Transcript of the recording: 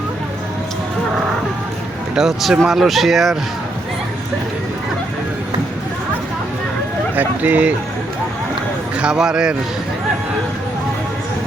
এটা হচ্ছে মালয়েশিয়ার একটি খাবারের।